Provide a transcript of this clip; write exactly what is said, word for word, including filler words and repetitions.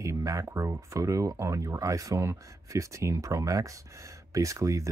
A macro photo on your iPhone fifteen Pro Max. Basically,